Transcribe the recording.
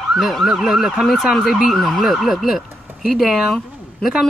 Look, look, look, look. How many times they beating him? Look, look, look. He down. Look how many.